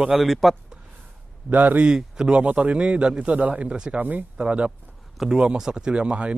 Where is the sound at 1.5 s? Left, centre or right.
Right.